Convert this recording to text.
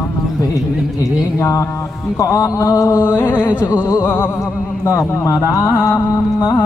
Vì nhà con ơi chưa đầm mà đam.